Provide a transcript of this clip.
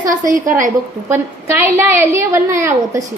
असंही कराय बघतो, पण काय लेवल नाही आहो तशी.